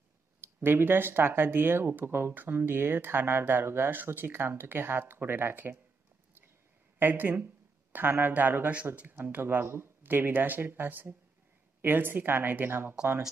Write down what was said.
দেবীদাস টাকা দিয়ে উপকৌঠন দিয়ে থানার দারোগা শচীকান্তকে হাত করে রাখে। একদিন থানার দারোগা শচীকান্তবাবু দেবীদাসের কাছে এলসি কানাই দে নামক।